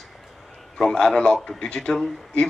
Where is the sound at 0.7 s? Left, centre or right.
Centre.